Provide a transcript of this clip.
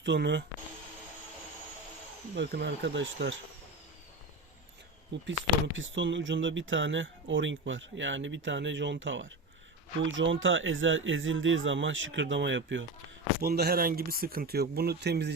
Pistonu bakın arkadaşlar. Bu pistonun ucunda bir tane o-ring var. Yani bir tane conta var. Bu conta ezildiği zaman şıkırdama yapıyor. Bunda herhangi bir sıkıntı yok. Bunu temizleyeceğiz.